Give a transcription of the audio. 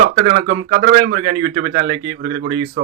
ഭക്തജനങ്ങൾക്കും Kathirvel Murugan YouTube ചാനലിലേക്ക് ഒരിക്കൽ കൂടി.